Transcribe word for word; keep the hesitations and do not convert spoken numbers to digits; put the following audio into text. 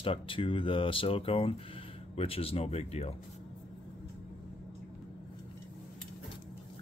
Stuck to the silicone, which is no big deal.